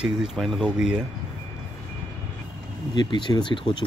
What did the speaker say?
की seat final हो गई है, ये पीछे की सीट हो चुकी।